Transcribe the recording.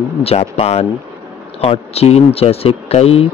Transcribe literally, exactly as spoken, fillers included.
Japan और चीन जैसे कई।